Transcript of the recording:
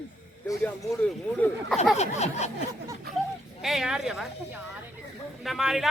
எப்படியா மூடு மூடு. ஏய், யார் அவன்? இந்த மாதிரிலாம்.